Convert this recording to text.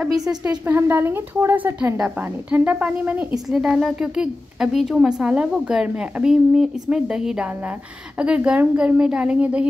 अब इस स्टेज पे हम डालेंगे थोड़ा सा ठंडा पानी। ठंडा पानी मैंने इसलिए डाला क्योंकि अभी जो मसाला है वो गर्म है, अभी हमें इसमें दही डालना है। अगर गर्म गर्म में डालेंगे दही।